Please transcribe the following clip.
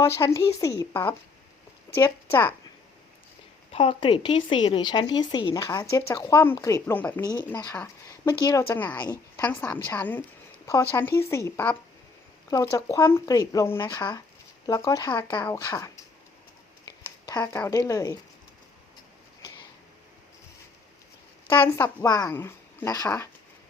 อชั้นที่ 4 ปั๊บ เจี๊ยบจะ พอกลีบที่ 4 หรือชั้นที่ 4 นะคะ เจี๊ยบจะคว่ำกลีบลงแบบนี้นะคะ เมื่อกี้เราจะหงายทั้ง 3 ชั้น พอชั้นที่ 4 ปั๊บ เราจะคว่ำกลีบลงนะคะ แล้วก็ทากาวค่ะ ทากาวได้เลย การสับหว่างนะคะ